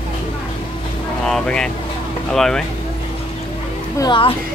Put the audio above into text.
อ๋อเป็นไง อร่อยไหม เบื่อ